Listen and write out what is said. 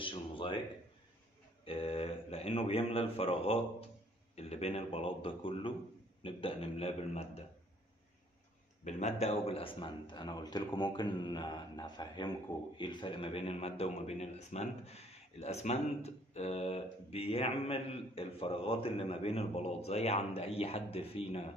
الموزايك، لأنه بيملى الفراغات اللي بين البلاط ده كله. نبدأ نملاه بالمادة أو بالأسمنت. أنا قلت لكم ممكن نفهمكم إيه الفرق ما بين المادة وما بين الأسمنت. الأسمنت بيعمل الفراغات اللي ما بين البلاط، زي عند أي حد فينا.